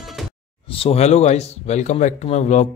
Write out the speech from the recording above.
So hello guys, welcome back to my vlog.